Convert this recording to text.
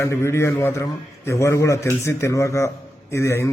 ఇలాంటి వీడియోలు మాత్రం ఎవరు కూడా తెలిసి తెలియక ఇది అయింది.